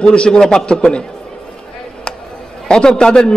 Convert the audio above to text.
পুরুষের কোনো পার্থক্য নেই। অতএব তাদের।